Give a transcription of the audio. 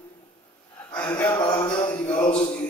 Akhirnya malamnya jadi galau sendiri.